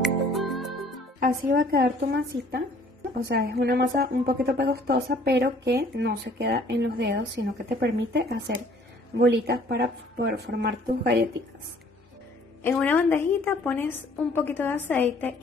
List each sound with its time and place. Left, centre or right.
0.3 s music: centre
1.2 s a woman's voice: right
12.6 s a woman's voice: centre